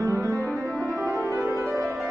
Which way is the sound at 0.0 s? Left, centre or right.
Right.